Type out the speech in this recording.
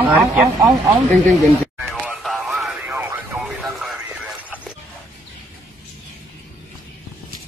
เอา จริงๆ เป็น